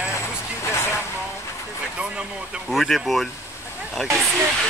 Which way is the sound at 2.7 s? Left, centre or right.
Centre.